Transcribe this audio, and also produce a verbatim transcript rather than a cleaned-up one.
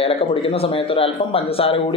ഏലക്ക പൊടിക്കുന്ന സമയത്ത് ഒരല്പം പഞ്ചസാര കൂടി.